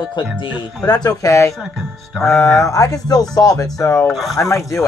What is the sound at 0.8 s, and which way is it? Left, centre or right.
Speech, left.